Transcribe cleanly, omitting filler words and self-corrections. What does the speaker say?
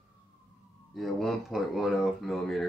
Yeah, 1.10 millimeter.